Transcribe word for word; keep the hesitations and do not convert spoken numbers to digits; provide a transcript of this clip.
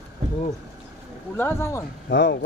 हो। उला सामान। हाँ।